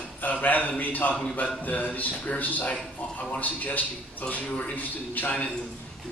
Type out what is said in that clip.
Rather than me talking about these experiences, I want to suggest you, those of you who are interested in China in